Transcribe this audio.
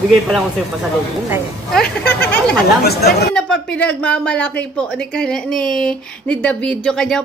Bigay pa lang ako sa'yo pasalubong. Ay, malang. Kanina pa pinagmamalaki po ni David yung kanyang.